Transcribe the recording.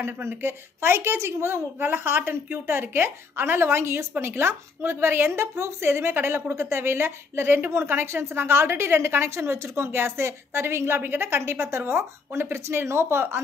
பண்ணிருக்கு. 5 kgங்கும் போது உங்களுக்கு நல்லா ஹாட் அண்ட் க்யூட்டாக இருக்குது. அதனால் வாங்கி யூஸ் பண்ணிக்கலாம். உங்களுக்கு வேறு எந்த ப்ரூஃப்ஸ் எதுவுமே கடையில் கொடுக்க தேவையில்லை. இல்லை 2-3 கனெக்ஷன்ஸ், நாங்கள் ஆல்ரெடி 2 கனெக்ஷன் வச்சுருக்கோம், கேஸு தருவீங்களா அப்படின்னு கேட்டால் கண்டிப்பாக தருவோம், ஒன்றும் பிரச்சனை இல்லை. நோ.